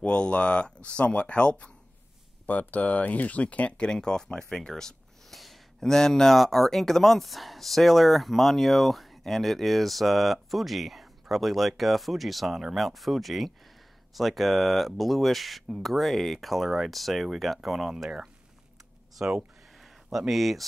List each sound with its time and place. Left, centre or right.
0.0 s speech: left
2.4 s speech: left; by 17.9 s centre
19.1 s a sound: centre